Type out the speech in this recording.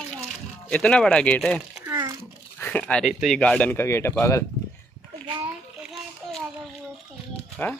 इतना बड़ा गेट है? हाँ। अरे तो ये गार्डन का गेट है पागल। हाँ।